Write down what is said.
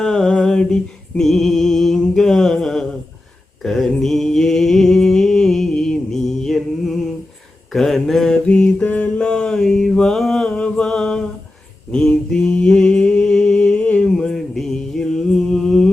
ஆடி நீங்கா கனியே இனியன் கனவிதழாய் வா வா நிதியே மடியில்.